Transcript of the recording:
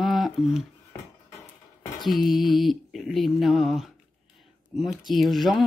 Ci li no, muab ci zoo.